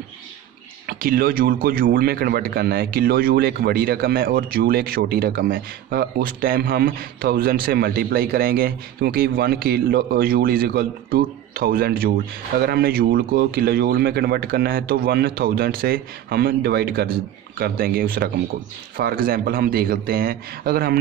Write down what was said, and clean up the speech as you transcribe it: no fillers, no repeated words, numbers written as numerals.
Kilo joule को joule में convert करना है, किलो जूल एक बड़ी रकम है और जूल एक छोटी रकम है। उस टाइम हम 1000 से मल्टीप्लाई करेंगे, क्योंकि 1 kilo joule is equal to 1000 joule। अगर हमने जूल को किलो जूल में कन्वर्ट करना है तो 1000 से हम डिवाइड कर देंगे उस रकम को। फॉर एग्जांपल हम देख लेते हैं, अगर हमने